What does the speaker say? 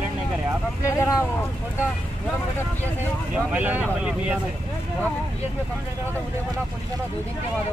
नहीं करे आप? कंप्लेंट करा, वो कौन सा PS है, वहाँ पे PS है। वहाँ पे PS में कंप्लेंट करा तो उन्हें बोला पुलिस वाला 2 दिन के बाद।